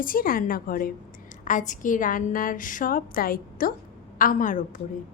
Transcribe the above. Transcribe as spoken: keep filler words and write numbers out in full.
রান্নাঘরে। আজকে রান্নার সব দায়িত্ব আমার ওপরে।